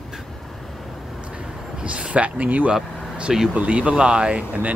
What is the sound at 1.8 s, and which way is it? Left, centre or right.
Speech, centre.